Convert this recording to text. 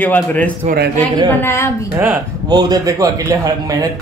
के बाद रेस्ट हो रहा है, देख रहे हो? बनाया भी। हाँ, वो उधर देखो अकेले मेहनत।